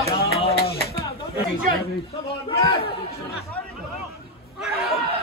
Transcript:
Come on, ref!